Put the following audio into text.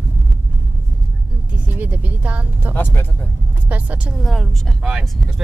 Non ti si vede più di tanto. Aspetta, aspetta. Aspetta, sto accendendo la luce. Vai. Così.